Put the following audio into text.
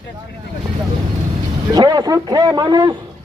যে ওষুধ খেয়ে মানুষ।